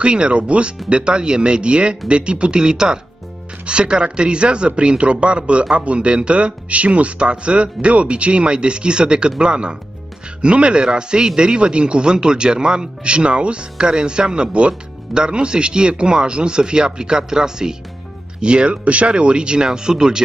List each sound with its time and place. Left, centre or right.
0.0 s speech: right